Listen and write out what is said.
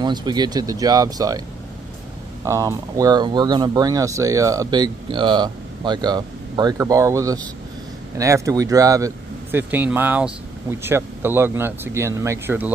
Once we get to the job site, we're going to bring us a big like a breaker bar with us, and after we drive it 15 miles, we check the lug nuts again to make sure the